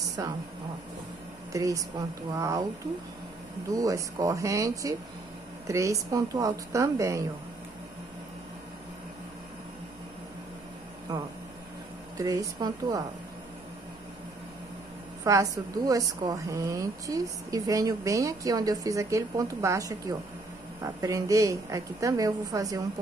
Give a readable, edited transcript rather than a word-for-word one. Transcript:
Ó, 3 ponto alto, duas correntes, 3 ponto alto também, ó. Ó, 3 ponto alto. Faço duas correntes e venho bem aqui onde eu fiz aquele ponto baixo aqui, ó. Pra prender, aqui também eu vou fazer um